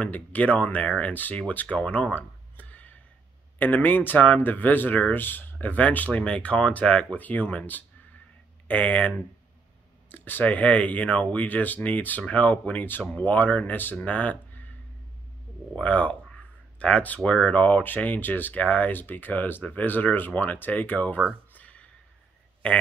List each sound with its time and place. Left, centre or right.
0.0 s speech: left
1.8 s a sound: left
3.5 s speech: left
10.1 s speech: left
15.7 s speech: left
21.5 s a sound: left